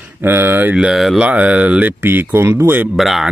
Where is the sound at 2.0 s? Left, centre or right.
Right.